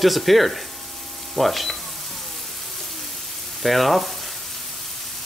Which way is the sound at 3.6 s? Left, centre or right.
Centre.